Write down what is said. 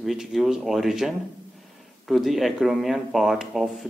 Which gives origin to the acromion part of